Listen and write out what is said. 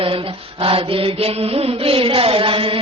அதிர்கின்றிட.